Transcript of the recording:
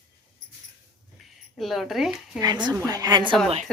ಇಲ್ಲ ನೋಡ್ರಿ. Handsome boy.